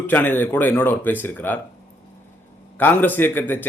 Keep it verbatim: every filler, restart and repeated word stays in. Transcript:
சேனலில் கூட என்னோட அவர் பேசியிருக்கிறார். காங்கிரஸ் இயக்கத்தை.